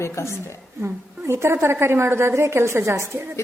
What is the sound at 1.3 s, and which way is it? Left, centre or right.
A woman's voice, right.